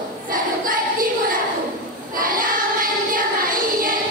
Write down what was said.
سنقدم لكم كلاما جماعيا.